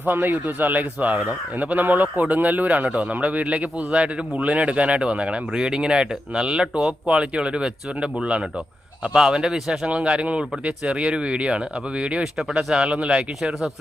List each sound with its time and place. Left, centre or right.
0.0 s speech: right; by 6.9 s centre
7.1 s speech: right
12.2 s speech: centre